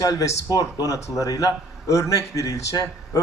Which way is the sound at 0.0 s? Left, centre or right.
Left.